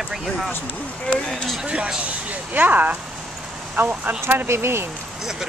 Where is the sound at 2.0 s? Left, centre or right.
Right.